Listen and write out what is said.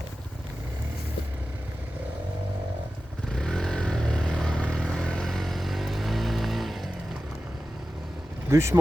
Düşme.